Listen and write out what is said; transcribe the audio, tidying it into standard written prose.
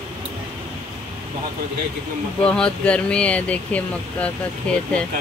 बहुत गर्मी है, देखिए मक्का का खेत है।